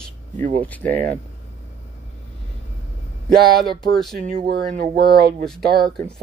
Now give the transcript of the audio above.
You will stand. Yeah, the person you were in the world was dark and